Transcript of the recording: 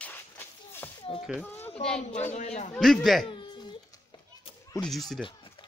Okay. Leave there. Who did you see there?